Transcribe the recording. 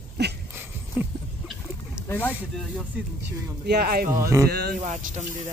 They like to do that. You'll see them chewing on the Yeah, bars, yeah. We watched them do that.